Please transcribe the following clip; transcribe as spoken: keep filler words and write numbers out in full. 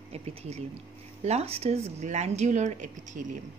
epithelium. Last is glandular epithelium.